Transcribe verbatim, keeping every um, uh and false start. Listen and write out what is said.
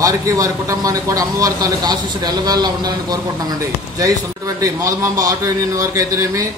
వారికి వారి కుటుంబానికి కూడా అమ్మవారి తాలూకు ఆశీస్సులు ఎల్లవేళలా ఉండాలని కోరుకుంటున్నామండి. జై. ఉన్నటువంటి మోదమాంబ ఆటో యూనియన్ వారికి అయితేనేమి.